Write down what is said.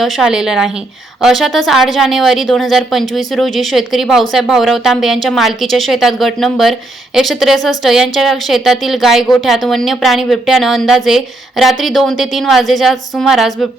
यश आलेलं नाही. अशातच 8 जानेवारी 2025 रोजी शेतकरी भाऊसाहेब भाऊराव तांबे यांच्या मालकीच्या शेतात गट नंबर 163 यांच्या शेतातील गाय गोठ्यात वन्य प्राणी बिबट्यानं अंदाजे रात्री 2 ते 3 वाजेच्या सुमारास.